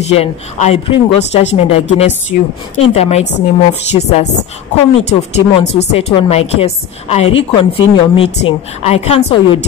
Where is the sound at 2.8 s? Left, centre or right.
Left.